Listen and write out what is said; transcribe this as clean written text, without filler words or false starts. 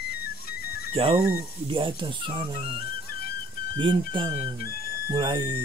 Jauh di atas sana, bintang mulai.